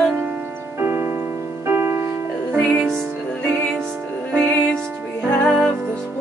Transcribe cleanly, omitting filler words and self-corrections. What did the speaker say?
At least, at least, at least we have this.